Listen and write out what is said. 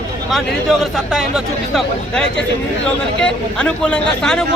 మా నిరుద్యోగుల సత్తా ఏందో చూపిస్తాం. దయచేసి నిరుద్యోగులకి అనుకూలంగా సానుకూల.